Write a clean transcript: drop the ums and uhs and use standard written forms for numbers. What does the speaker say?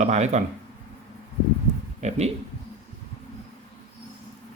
ระบายไว้ก่อน แบบนี้